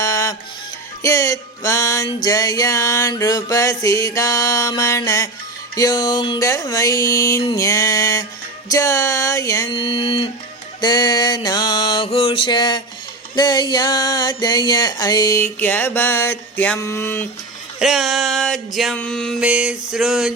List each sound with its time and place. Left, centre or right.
0.0 s music: centre
1.0 s a sound: centre
17.7 s mantra: centre